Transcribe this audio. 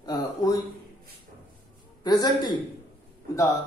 We present you the